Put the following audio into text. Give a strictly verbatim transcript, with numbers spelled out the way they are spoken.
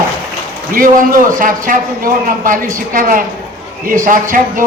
ಈ ಒಂದು ಸಾಕ್ಷಾತ್ ದೇವರು ನಮ್ಮ ಪಾಲಿಗೆ ಸಿಕ್ಕದ. ಈ ಸಾಕ್ಷಾತ್ ದೇವ್ರ.